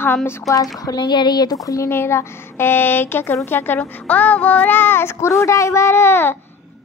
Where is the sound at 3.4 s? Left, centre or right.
Left.